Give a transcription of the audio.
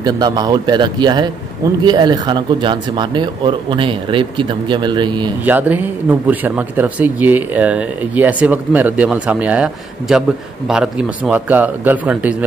गंदा माहौल पैदा किया है, उनके अहल खाना को जान से मारने और उन्हें रेप की धमकियां मिल रही हैं। याद रहे, नूपुर शर्मा की तरफ से ये ऐसे वक्त में रद्द अमल सामने आया जब भारत की मसनूआत का गल्फ़ कंट्रीज़ में।